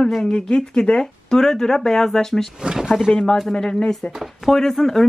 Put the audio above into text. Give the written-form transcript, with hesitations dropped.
Rengi gitgide dura dura beyazlaşmış. Hadi benim malzemelerim neyse. Poyraz'ın